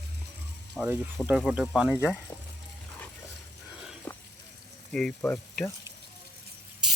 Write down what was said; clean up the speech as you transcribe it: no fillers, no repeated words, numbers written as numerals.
আর এই যে ফোটায় ফোটায় পানি যায় এই পাইপটা।